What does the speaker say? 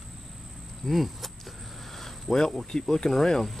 Well, we'll keep looking around.